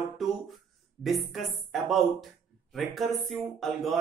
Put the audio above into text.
To discuss about recursive algorithm.